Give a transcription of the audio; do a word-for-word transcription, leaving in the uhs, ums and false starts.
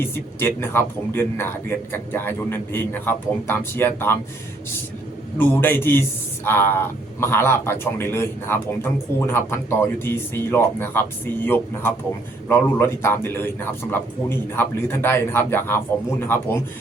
สิบเจ็ด นะครับผมเดือนหน้าเดือนกันยายนนั่นเองนะครับผมตามเชียร์ตาม ดูได้ที่อ่ามหาลาภปากช่องได้เลยนะครับผมทั้งคู่นะครับพันต่ออยู่ที่สี่รอบนะครับสี่ยกนะครับผมรอลุ้นรอติดตามได้เลยนะครับสำหรับคู่นี้นะครับหรือท่านใดนะครับอยากหาข้อมูลนะครับผม